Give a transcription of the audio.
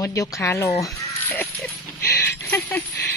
มดยกขาโล